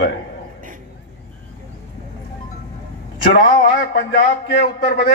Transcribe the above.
गए। चुनाव है पंजाब के, उत्तर प्रदेश।